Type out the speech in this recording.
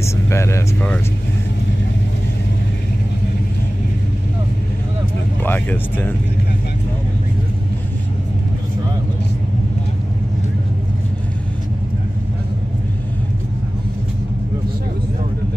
Some badass cars. Black S10.